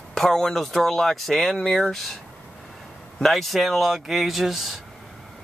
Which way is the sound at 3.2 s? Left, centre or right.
Centre.